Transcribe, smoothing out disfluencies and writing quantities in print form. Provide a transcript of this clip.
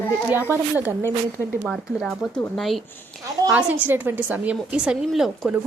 వ్యాపారంలో గణనీయమైనటువంటి మార్పులు రాబోతూ ఉన్నాయి. ఆశించినటువంటి సమయము. ఈ సమయంలో కొనుగోలు.